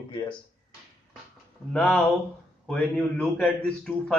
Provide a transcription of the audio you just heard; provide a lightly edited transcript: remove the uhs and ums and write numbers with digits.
Nucleus. Now when you look at this 2 5